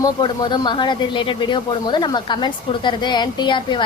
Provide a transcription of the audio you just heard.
போடும்போதும் Mahanadi related video போடும்போது நம்ம comments கொடுக்கறது அண்ட் டிஆர்பி.